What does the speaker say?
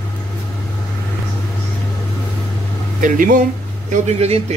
El limón es otro ingrediente.